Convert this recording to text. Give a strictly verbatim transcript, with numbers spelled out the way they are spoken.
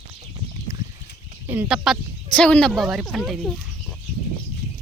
ఎంత పచ్చగా ఉందబ్బా వరి పంట ఇది.